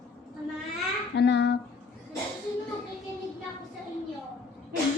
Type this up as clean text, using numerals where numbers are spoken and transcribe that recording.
Mama? Anak. Sa susunod, makikinig na ako sa inyo.